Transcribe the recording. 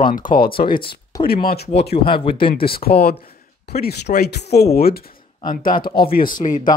Card. So it's pretty much what you have within this card, pretty straightforward, and that obviously